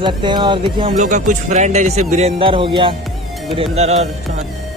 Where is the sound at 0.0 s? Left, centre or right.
Centre.